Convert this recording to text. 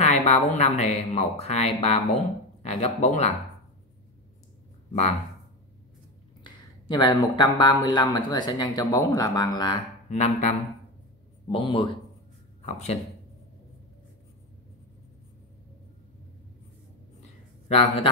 2, 3, 4, 5 thì 1, 2, 3, 4, gấp 4 lần bằng. Như vậy là 135 mà chúng ta sẽ nhân cho 4 là bằng là 540 học sinh. Rồi người ta.